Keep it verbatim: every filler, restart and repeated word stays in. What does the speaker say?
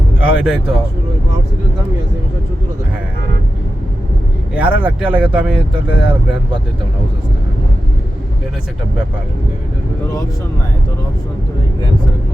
হ্যাঁ, এটাই তো। পাওয়ার সিটের দামই আছে ষাট সত্তর হাজার। হ্যাঁ, এই আড়াই লাখ টাকা লাগে তো আমি তাহলে আর গ্র্যান্ড বাদ দিতাম না, বুঝছিস না? এটা হচ্ছে একটা ব্যাপার। তোর অপশন নাই, তোর অপশন তো এই গ্র্যান্ড ছাড়া কোনো।